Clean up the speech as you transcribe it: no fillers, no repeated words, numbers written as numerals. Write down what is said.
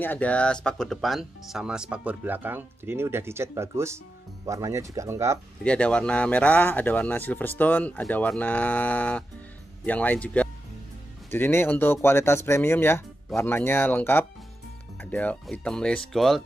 Ini ada spakbor depan sama spakbor belakang. Jadi ini udah dicat bagus, warnanya juga lengkap. Jadi ada warna merah, ada warna silverstone, ada warna yang lain juga. Jadi ini untuk kualitas premium ya, warnanya lengkap. Ada hitam lace gold.